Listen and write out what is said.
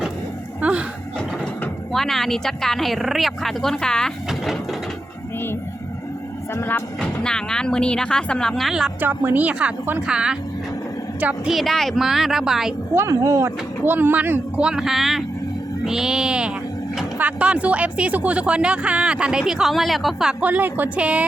หัวหน้านี่จัดการให้เรียบค่ะทุกคนค่ะ นี่สำหรับหน้างานมื้อนี้นะคะสำหรับงานรับจ็อบมื้อนี้ค่ะ ทุกคนค่ะ จ็อบที่ได้มาระบายความโหด ความมัน ความฮา นี่ ฝากต้อนสู่ FC สุขุสุคนเด้อค่ะท่านใดที่เขามาแล้วก็ฝากกดไลค์กดแชร์